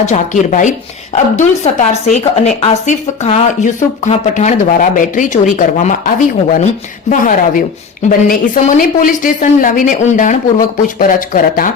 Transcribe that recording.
ઝાકીરભાઈ અબ્દુલ સતાર શેખ અને આસિફ ખાં યુસુફ ખાં પઠાણ દ્વારા બેટરી ચોરી કરવામાં આવી હોવાનું બહાર આવ્યું. બંને ઈસમોને પોલીસ સ્ટેશન લાવીને ઊંડાણપૂર્વક પૂછપરછ કરતા.